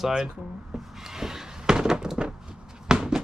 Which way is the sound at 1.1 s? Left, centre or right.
Centre.